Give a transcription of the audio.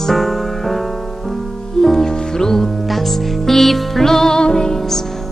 Y frutas y flores.